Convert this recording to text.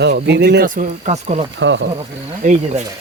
বিভিন্ন কাঁচকলা। হ্যাঁ। এই যে জায়গা।